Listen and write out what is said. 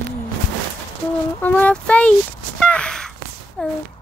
I'm afraid. Ah!